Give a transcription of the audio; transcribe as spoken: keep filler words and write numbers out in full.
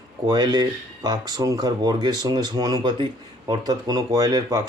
কয়েলে পাক সংখ্যার বর্গের সঙ্গে সমানুপাতিক, অর্থাৎ কোনো কয়েলের পাক।